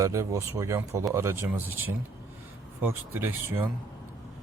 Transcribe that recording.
Volkswagen Polo aracımız için. Fox direksiyon.